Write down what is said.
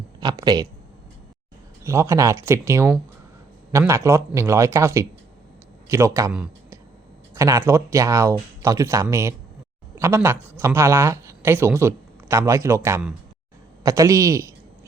อัปเกรด ล้อขนาด 10 นิ้ว น้ำหนักรถ 190 กิโลกรัม ขนาดรถยาว 2.3 เมตร รับน้ำหนักสัมภาระได้สูงสุด 300 กิโลกรัม แบตเตอรี่